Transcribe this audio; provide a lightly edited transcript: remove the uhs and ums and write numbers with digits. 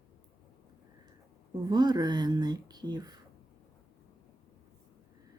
Вареників.